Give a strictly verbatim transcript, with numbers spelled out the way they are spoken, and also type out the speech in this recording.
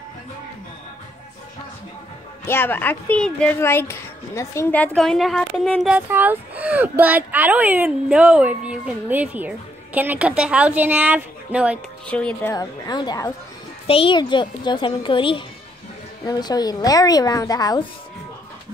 Yeah, but actually there's like nothing that's going to happen in this house. But I don't even know if you can live here. Can I cut the house in half? No, I can show you the around the house. Stay here, jo Joseph and Cody. Let me show you Larry around the house.